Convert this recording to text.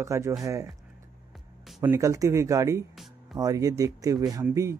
का जो है वो निकलती हुई गाड़ी, और ये देखते हुए हम भी।